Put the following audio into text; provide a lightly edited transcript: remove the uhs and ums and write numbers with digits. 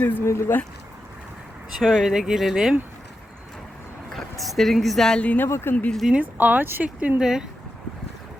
İzmirli ben. Şöyle gelelim. Kaktüslerin güzelliğine bakın, bildiğiniz ağaç şeklinde.